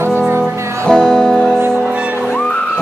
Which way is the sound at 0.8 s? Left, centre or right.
Centre.